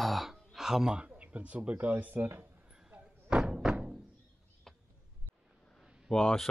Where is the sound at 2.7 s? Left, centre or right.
Centre.